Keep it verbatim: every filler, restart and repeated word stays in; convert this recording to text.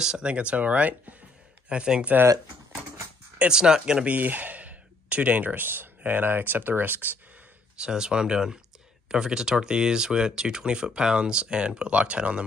I think it's all right. I think that it's not gonna be too dangerous, and I accept the risks. So that's what I'm doing. Don't forget to torque these with two twenty foot pounds and put Loctite on them.